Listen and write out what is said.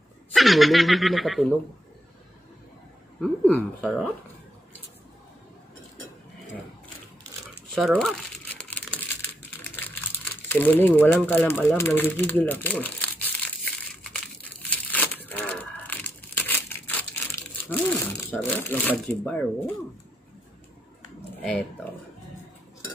Si Muning hindi nakatunog. Sarap. Sarap. Si Muning, walang kalam-alam, nanggigigil ako. Sarap ng Fudgee Barr. Wow. Eto.